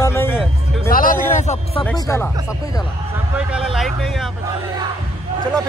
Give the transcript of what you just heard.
नहीं है, काला दिख रहा है सबको ही काला, सबको ही काला, सबको ही काला, लाइट नहीं है यहाँ पे। चलो।